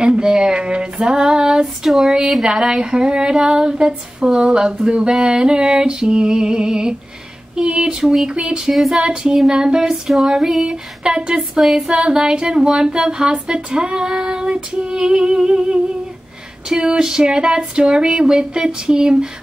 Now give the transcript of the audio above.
And there's a story that I heard of that's full of blue energy. Each week we choose a team member's story that displays the light and warmth of hospitality. To share that story with the team,